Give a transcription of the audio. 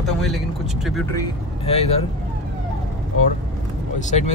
खत्म हुई, लेकिन कुछ ट्रिब्यूटरी है इधर और इस साइड में।